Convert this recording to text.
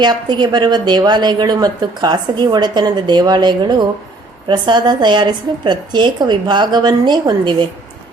ವ್ಯಾಪ್ತಿಗೆ ಬರುವ ದೇವಾಲಯಗಳು ಮತ್ತು ಖಾಸಗಿ ಒಡೆತನದ ದೇವಾಲಯಗಳು ಪ್ರಸಾದ ತಯಾರಿಸಲು ಪ್ರತ್ಯೇಕ ವಿಭಾಗವನ್ನೇ ಹೊಂದಿವೆ.